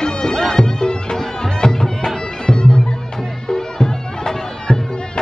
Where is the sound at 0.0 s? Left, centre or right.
Centre.